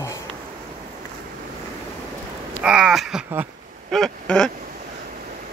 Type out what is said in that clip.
Ah!